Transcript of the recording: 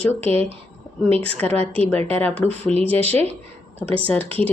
કે મિક્સ કરવાથી બટર આપણું ફૂલી જશે. તો આપણે સરખી.